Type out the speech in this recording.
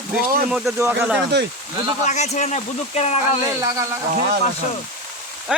বৃষ্টির মধ্যে জুয়া খেলা। বুদুক লাগাইছে না, বুদুক কেন লাগাবে? লাগা লাগা। 500।